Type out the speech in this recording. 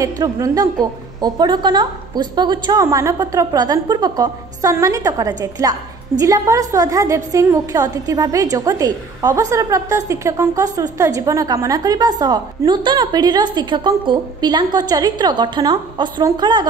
ନେତୃବୃନ୍ଦଙ୍କୁ ଉପଢୌକନ, ପୁଷ୍ପଗୁଚ୍ଛ ଓ ମାନପତ୍ର ପ୍ରଦାନ ପୂର୍ବକ ସମ୍ମାନିତ କରାଯାଇଥିଲା। ଜିଲ୍ଲାପାଳ ସ୍ୱଧା ଦେବସିଂ ମୁଖ୍ୟ ଅତିଥି ଭାବେ ଯୋଗଦେଇ ଅବସରପ୍ରାପ୍ତ ଶିକ୍ଷକଙ୍କ ସୁସ୍ଥ ଜୀବନ କାମନା କରିବା ସହ ନୂତନ ପିଢ଼ିର ଶିକ୍ଷକଙ୍କୁ ପିଲାଙ୍କ ଚରିତ୍ର ଗଠନ ଓ ଶୃଙ୍ଖଳା।